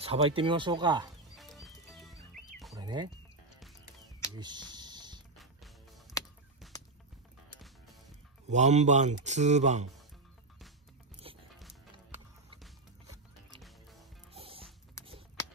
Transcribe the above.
サバ行ってみましょうか。これね。よし。ワンバン、ツーバン。